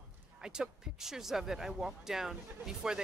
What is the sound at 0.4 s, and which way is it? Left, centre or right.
Speech, centre.